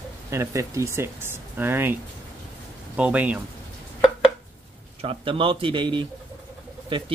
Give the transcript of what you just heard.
And a 56. All right. Bo bam. Drop the multi, baby. 50.